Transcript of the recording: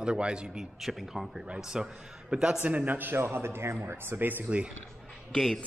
Otherwise you'd be chipping concrete, right? So, but that's in a nutshell how the dam works. So basically gates.